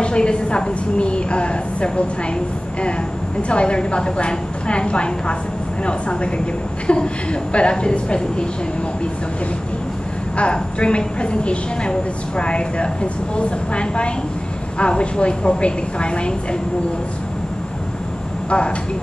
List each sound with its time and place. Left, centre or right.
0.0 s a woman's voice: left
3.4 s a woman's voice: left
10.3 s a woman's voice: left